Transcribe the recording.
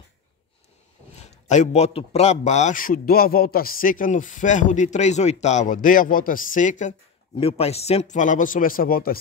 Aí eu boto para baixo, dou a volta seca no ferro de 3/8. Dei a volta seca. Meu pai sempre falava sobre essa volta.